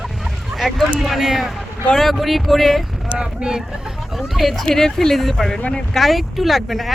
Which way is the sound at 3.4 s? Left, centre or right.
Centre.